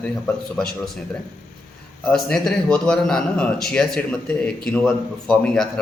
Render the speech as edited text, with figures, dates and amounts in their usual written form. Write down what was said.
ಹಬ್ಬದ ಶುಭಾಶಯಗಳು ಸ್ನೇಹಿತರೆ. ಸ್ನೇಹಿತರೆ, ಹೋದ ವಾರ ನಾನು ಚಿಯಾ ಸೀಡ್ ಮತ್ತು ಕಿನೋವಾ ಫಾರ್ಮಿಂಗ್ ಯಾವ ಥರ.